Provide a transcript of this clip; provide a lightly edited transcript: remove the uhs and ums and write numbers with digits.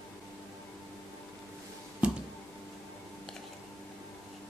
(no speech)